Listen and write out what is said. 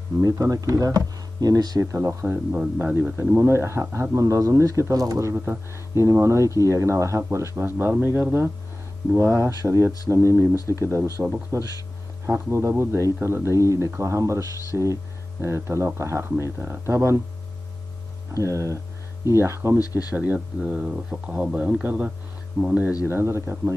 می‌تونه که یعنی سه طلاق بعدی بده. یعنی معنای حتما لازم نیست که طلاق برش بده، یعنی معنایی که یک نوع حق برش بس برمیگرده و شریعت اسلامی مثل که در سابق برش حق داده بود، در این نکاح هم برش سه طلاق حق می‌ده. طبعا این احکامی است که شریعت فقها بیان کرده، معنی از این نداره که حتما.